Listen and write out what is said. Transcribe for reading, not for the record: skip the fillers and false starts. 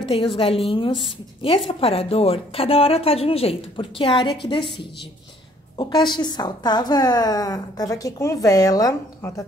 Cortei os galinhos. E esse aparador, cada hora tá de um jeito, porque é a área que decide. O castiçal tava aqui com vela, ó, tá.